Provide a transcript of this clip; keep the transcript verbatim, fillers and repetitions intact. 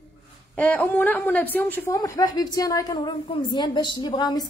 آه، امونه امونه لبسيهم شوفوهم. مرحبا حبيبتي، أنا كنوريهم لكم مزيان باش اللي بغاهم.